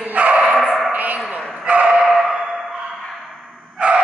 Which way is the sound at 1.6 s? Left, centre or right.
Right.